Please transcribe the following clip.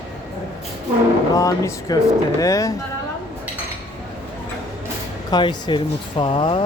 Ramiz Köfte. Kayseri Mutfağı.